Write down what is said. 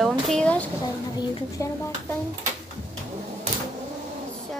Them to you guys because I didn't have a YouTube channel back then. So.